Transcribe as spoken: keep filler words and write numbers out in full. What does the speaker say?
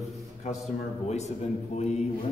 Customer, voice of employee. We're